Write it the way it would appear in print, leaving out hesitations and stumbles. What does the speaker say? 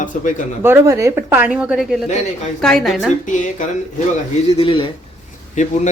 साफसफाई करणार. बरोबर आहे, पण पाणी वगैरे गेलं तर? नाही, काही काय नाही ना? सेफ्टी आहे, कारण हे बघा, हे जे दिलेलं आहे हे पूर्ण.